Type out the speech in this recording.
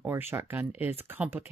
or shotgun is complicated.